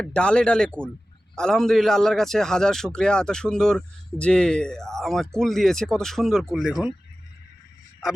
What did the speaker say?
ডালে ডালে কুল। আলহামদুলিল্লাহ, আল্লাহর কাছে হাজার শুক্রিয়া, এত সুন্দর যে আমার কুল দিয়েছে, কত সুন্দর কুল দেখুন।